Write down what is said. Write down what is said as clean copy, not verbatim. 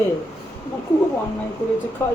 আমার খুব অন্যায় করেছে।